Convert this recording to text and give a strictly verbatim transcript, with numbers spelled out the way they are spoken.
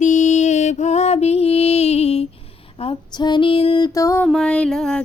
দিয়ে ভাবি, আবছা নীল তোমায় লাগে।